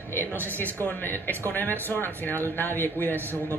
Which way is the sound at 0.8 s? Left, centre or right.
Left.